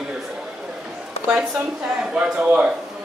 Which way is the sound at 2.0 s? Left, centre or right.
Centre.